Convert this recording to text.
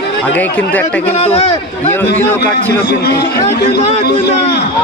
আগে কিন্তু একটা কিন্তু ইয়েলো কার্ড ছিল কিন্তু।